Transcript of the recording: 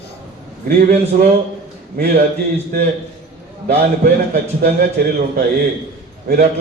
గ్రీవెన్స్లో మీరు అర్జీ ఇస్తే దానిపైన ఖచ్చితంగా చర్యలు ఉంటాయి. మీరు అట్లా.